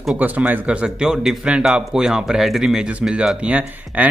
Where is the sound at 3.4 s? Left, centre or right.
Right.